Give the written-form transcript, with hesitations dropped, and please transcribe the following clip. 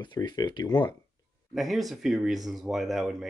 351. Now here's a few reasons why that would make